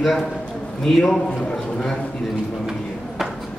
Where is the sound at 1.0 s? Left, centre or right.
Centre.